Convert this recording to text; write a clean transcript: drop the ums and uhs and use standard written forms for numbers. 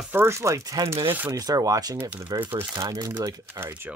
First, like 10 minutes when you start watching it for the very first time, you're going to be like, all right, Joe,